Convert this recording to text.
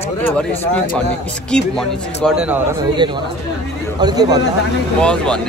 त्यही भएर स्किप भन्ने चिज गर्दै नगर न, हो कि होइन भन? अरू के भन्दा? पज भन्ने।